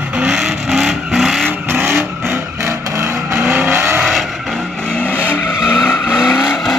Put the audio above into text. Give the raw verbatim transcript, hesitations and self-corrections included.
(no speech)